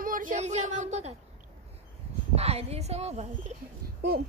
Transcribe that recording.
Mor și Eu deja m-am băgat. Hai, să mă bag.